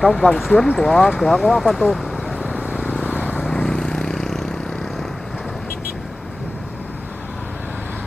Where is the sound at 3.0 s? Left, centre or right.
Left.